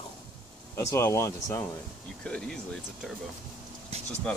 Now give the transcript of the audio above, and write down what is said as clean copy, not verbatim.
That's what I want it to sound like. You could easily. It's a turbo. It's just not.